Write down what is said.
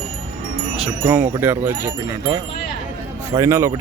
చెప్పుకోం 1.65 చెప్పిండంట. Final.